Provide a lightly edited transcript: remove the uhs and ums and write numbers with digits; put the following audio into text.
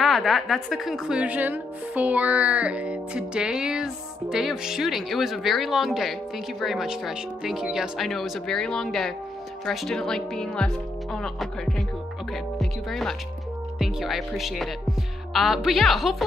That's the conclusion for today's day of shooting. It was a very long day. Thank you very much, Thresh. Thank you. Yes, I know it was a very long day. Thresh didn't like being left. Oh no, okay, thank you. Okay, thank you very much. Thank you, I appreciate it. But yeah, hopefully.